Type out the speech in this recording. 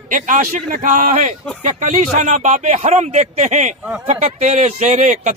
एक आशिक ने कहा है कि कलीसाना बाबे हरम देखते हैं, फकत तेरे ज़ेरे।